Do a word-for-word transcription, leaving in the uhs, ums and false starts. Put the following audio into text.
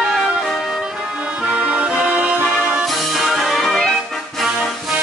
(no speech)